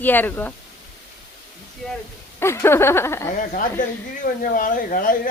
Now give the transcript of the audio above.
ஈஸியாக இருக்கும். அதான் காத்தடிக்குது கொஞ்சம் வாழை கடாயில்.